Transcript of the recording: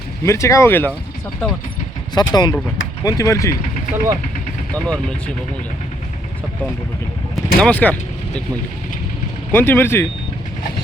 मिरची काय भाव गेला? 57. 57 रुपये. कोणती मिरची? तलवार. तलवार मिरची बघून घ्या, 57 रुपये किलो. नमस्कार, एक मिनिट. कोणती मिरची?